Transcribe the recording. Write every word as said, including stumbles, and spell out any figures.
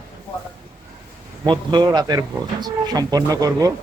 মধ্যরাতের ভোজ সম্পন্ন করব।